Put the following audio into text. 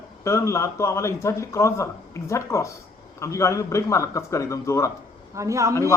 टर्नला तो आम्हाला exactly cross झाला, एक्झॅक्ट क्रॉस. आमची गाडी ब्रेक मारला कचकन एकदम जोरात. आणि आम्ही.